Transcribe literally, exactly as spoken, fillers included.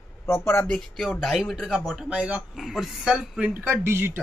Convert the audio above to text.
Proper आप देख सकते हो ढाई मीटर का बॉटम आएगा और सेल्फ प्रिंट का डिजिटल।